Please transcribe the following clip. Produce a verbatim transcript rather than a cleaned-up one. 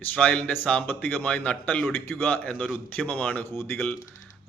ഇസ്രായേലിന്റെ സാമ്പത്തികമായി നട്ടെല്ലൊടിക്കുക എന്നൊരു ഉദ്യമമാണ് ഹൂതികൾ.